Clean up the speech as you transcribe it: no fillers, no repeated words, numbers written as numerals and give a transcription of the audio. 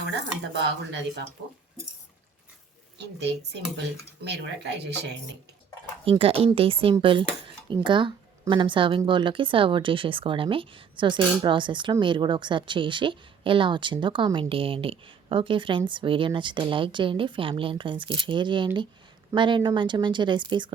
కూడా అంత బాగుండదు పప్పు. ఇంతే సింపుల్, మీరు కూడా ట్రై చేసేయండి. ఇంకా ఇంతే సింపుల్. ఇంకా మనం సర్వింగ్ బౌల్లోకి సర్వ్ అవుట్ చేసేసుకోవడమే. సో సేమ్ ప్రాసెస్లో మీరు కూడా ఒకసారి చేసి ఎలా వచ్చిందో కామెంట్ చేయండి. Okay friends, video నచ్చితే లైక్ చేయండి, ఫ్యామిలీ అండ్ ఫ్రెండ్స్కి షేర్ చేయండి. మరెన్నో మంచి మంచి రెసిపీస్.